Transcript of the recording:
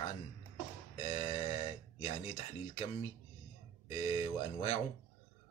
عن يعني إيه تحليل كمي وانواعه.